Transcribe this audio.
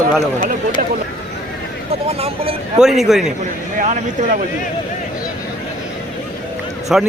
ভালো করে। করিনি করিনি। মিথ্যে কথা বলছি। শট।